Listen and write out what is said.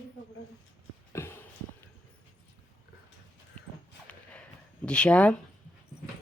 Disha.